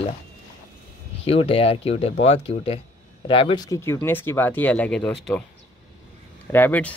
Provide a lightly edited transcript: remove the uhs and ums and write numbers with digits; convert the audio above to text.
Cute है यार, cute है, बहुत क्यूट है। रैबिट्स की क्यूटनेस की बात ही अलग है दोस्तों। रैबिट्स।